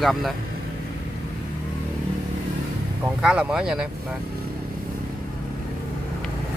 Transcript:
Gầm nè, còn khá là mới nha anh em nè.